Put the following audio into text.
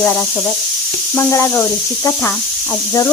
परिवारासोबत मंगळागौरीची कथा आज जरूर.